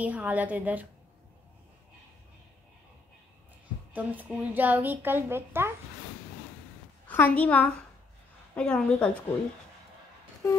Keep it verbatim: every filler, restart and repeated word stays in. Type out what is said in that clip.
हालत इधर। तुम स्कूल जाओगी कल बेटा? हाँ जी माँ, मैं जाऊँगी कल स्कूल।